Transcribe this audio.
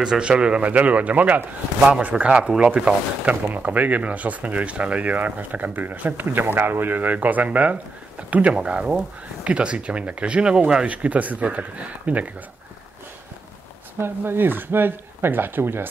Farizeus előre megy, előadja magát, a vámos meg hátul lapít a templomnak a végében, és azt mondja, Isten legyél most nekem bűnösnek. Tudja magáról, hogy ez egy gazember, tehát tudja magáról, kitaszítja mindenki a zsinagógába is, kitaszították, mindenki gazember. Jézus megy, meglátja ugyanezt.